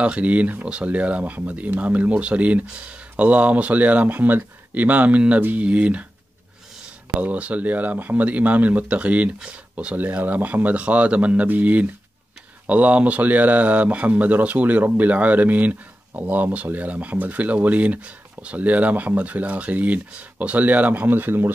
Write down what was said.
الآخرين، وصل على محمد إمام المرسلين. اللهم صل على محمد إمام النبيين، وصل على محمد إمام المتقين، وصل على محمد خاتم النبيين. اللهم صل على محمد رسول رب العالمين. اللهم صل على محمد في الأولين، وصل على محمد في الآخرين، وصل على محمد في المرسلين.